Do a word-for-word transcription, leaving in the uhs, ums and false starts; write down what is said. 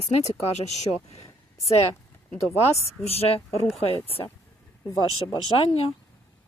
Колісниці каже, що це до вас вже рухається. Ваше бажання.